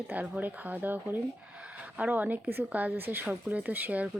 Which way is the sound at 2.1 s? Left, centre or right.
Right.